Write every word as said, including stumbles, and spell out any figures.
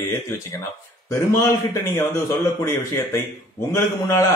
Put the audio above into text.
ஏத்தி வச்சீங்கன்னா பெருமாள் கிட்ட நீங்க வந்து சொல்லக்கூடிய விஷயத்தை உங்களுக்கு முன்னால.